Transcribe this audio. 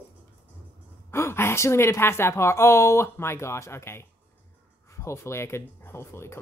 I actually made it past that part. Oh my gosh. Okay. Hopefully I could, come.